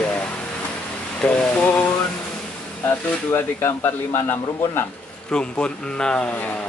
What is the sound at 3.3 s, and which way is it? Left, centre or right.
A man's voice, left.